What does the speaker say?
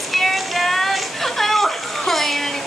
Scared, Dad. I don't want to wait anymore.